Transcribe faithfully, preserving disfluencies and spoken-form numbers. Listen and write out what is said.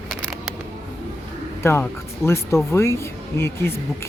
Так, листовий і якийсь букет.